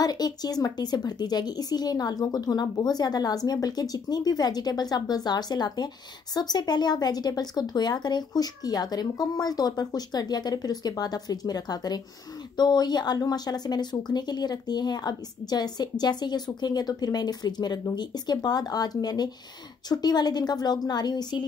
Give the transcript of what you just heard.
हर एक चीज़ मिट्टी से भरती जाएगी। इसीलिए इन आलूओं को धोना बहुत ज़्यादा लाजमी है। बल्कि जितनी भी वेजिटेबल्स आप बाज़ार से लाते हैं, सबसे पहले आप वेजिटेबल्स को धोया करें, खुश्क किया करें, मुकम्मल तौर पर खुश्क कर दिया करें, फिर उसके बाद आप फ्रिज में रखा करें। तो ये आलू माशाल्लाह से मैंने सूखने के लिए रख दिए हैं। अब जैसे जैसे ये सूखेंगे तो फिर मैं इन्हें फ्रिज में रख दूँगी। इसके बाद आज मैंने छुट्टी वाले दिन का व्लॉग बना रही हूँ, इसीलिए।